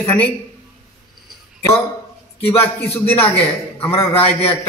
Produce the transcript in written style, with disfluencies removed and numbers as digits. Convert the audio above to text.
খানিক কিবা কিছুদিন আগে আমরা রায়কে একটা।